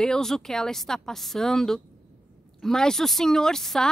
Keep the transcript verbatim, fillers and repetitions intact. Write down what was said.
Deus, o que ela está passando, mas o Senhor sabe.